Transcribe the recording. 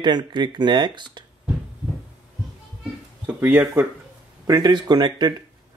And click next. So printer is connected.